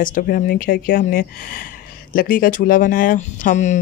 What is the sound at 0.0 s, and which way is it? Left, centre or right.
Speech, left.